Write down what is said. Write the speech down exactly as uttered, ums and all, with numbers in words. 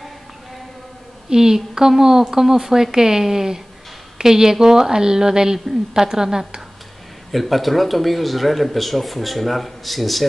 ¿Y cómo, cómo fue que, que llegó a lo del patronato? El Patronato Amigos de Israel empezó a funcionar sin ser